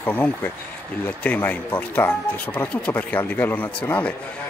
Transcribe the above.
Comunque il tema è importante, soprattutto perché a livello nazionale